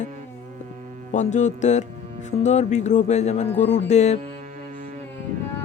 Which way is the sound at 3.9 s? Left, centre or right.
Left.